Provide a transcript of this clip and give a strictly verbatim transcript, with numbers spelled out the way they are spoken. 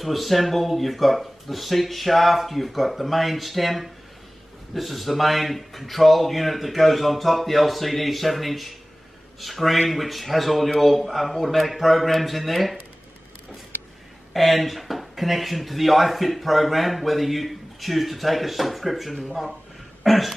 To assemble, you've got the seat shaft, you've got the main stem. This is the main control unit that goes on top, the L C D seven inch screen, which has all your um, automatic programs in there, and connection to the iFit program, whether you choose to take a subscription or not.